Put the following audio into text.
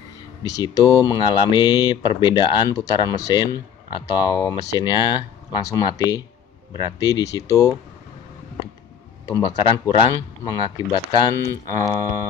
Di situ mengalami perbedaan putaran mesin atau mesinnya langsung mati. Berarti di situ pembakaran kurang, mengakibatkan.